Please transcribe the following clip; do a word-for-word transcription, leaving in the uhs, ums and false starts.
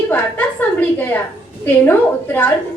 વાર્તા સાંભળી ગયા. તેનો ઉત્તરાર્ધ.